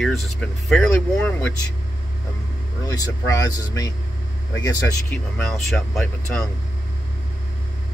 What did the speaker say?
Years it's been fairly warm, which really surprises me. But I guess I should keep my mouth shut and bite my tongue.